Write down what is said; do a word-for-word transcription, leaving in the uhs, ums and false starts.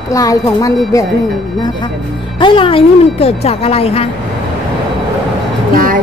ลายของมันอีกแบบหนึ่งนะคะ ไอ้ลายนี่มันเกิดจากอะไรคะ ลาย